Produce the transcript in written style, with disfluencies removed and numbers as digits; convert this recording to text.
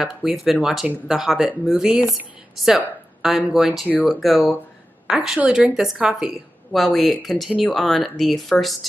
We've been watching the Hobbit movies, so I'm going to go actually drink this coffee while we continue on the first.